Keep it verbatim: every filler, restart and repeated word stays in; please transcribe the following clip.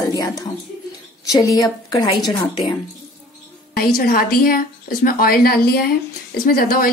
दिया था। चलिए अब कढ़ाई चढ़ाते हैं। कढ़ाई चढ़ा दी है, इसमें ऑयल डाल लिया है। इसमें ज़्यादा ऑयल।